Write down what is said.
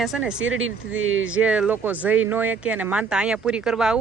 છે ને શિરડીથી જે લોકો જઈ ન શકે અને માનતા અહીંયા પૂરી કરવા આવું.